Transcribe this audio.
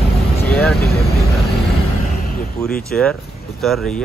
Chair delivery कर रही है, ये पूरी चेयर उतर रही है।